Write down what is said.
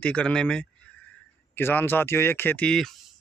करने में। किसान साथियों, ये खेती।